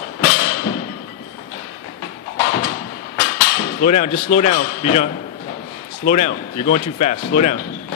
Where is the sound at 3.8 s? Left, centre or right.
Left.